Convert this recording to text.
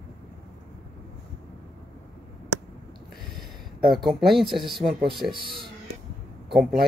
Compliance assessment process.